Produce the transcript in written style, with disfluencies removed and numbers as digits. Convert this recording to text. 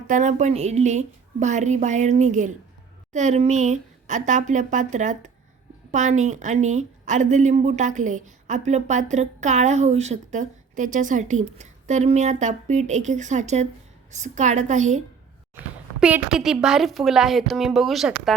टाकताना पण इडली भारी बाहेर निघेल. तर मी आता आपल्या पात्रात पाणी आणि अर्ध लिंबू टाकले. आपलं पात्र काळं होऊ शकतं त्याच्यासाठी. तर मी आता पीठ एक एक साच्यात काढत आहे. पीठ किती भारी फुगलं आहे तुम्ही बघू शकता.